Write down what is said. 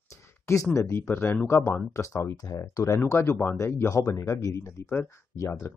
किस नदी पर रेणुका बांध प्रस्तावित है? तो रेणुका जो बांध है यह बनेगा गिरी नदी पर, याद रखना।